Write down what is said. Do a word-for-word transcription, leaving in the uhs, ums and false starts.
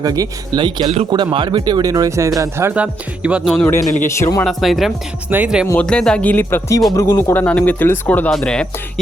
ಹಾಗಾಗಿ ಲೈಕ್ ಎಲ್ಲರೂ ಕೂಡ ಮಾಡಿಬಿಟ್ಟೆ ವಿಡಿಯೋ ನೋಡಿ ಸ್ನೇಹಿತರೆ ಅಂತ ಹೇಳ್ತಾ ಇವತ್ತು ಒಂದು ವಿಡಿಯೋ ನಿಮಗೆ ಶುರು ಮಾಡೋಣ ಸ್ನೇಹಿತರೆ. ಸ್ನೇಹಿತರೆ, ಮೊದಲನೇದಾಗಿ ಇಲ್ಲಿ ಪ್ರತಿಯೊಬ್ಬರಿಗೂ ಕೂಡ ನಾನು ನಿಮಗೆ ತಿಳಿಸ್ಕೊಡೋದಾದರೆ.